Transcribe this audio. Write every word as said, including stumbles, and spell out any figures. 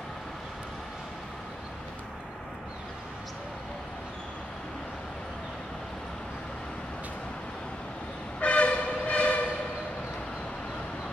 (no speech)